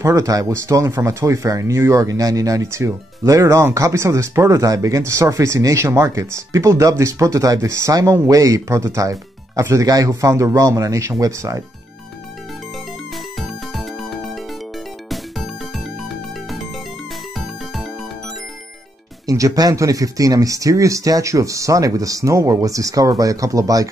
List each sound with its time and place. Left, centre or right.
0.0 s speech: right
13.1 s music: centre
19.2 s speech: right